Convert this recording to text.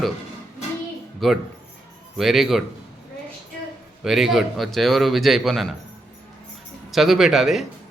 Good, very good, very good. వచ్చే ఎవరు? విజయ్ పోనా. చదువు బేటా అది.